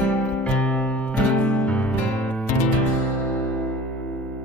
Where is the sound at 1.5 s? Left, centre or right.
Left.